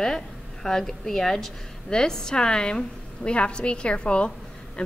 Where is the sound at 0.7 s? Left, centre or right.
Centre.